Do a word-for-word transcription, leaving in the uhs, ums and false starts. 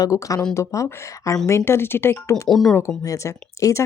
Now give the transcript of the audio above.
লাগুক, আনন্দ পাও, আর মেন্টালিটিটা একটু অন্যরকম হয়ে যাক। এই।